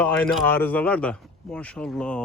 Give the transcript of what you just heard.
Aynı arıza var da. Maşallah.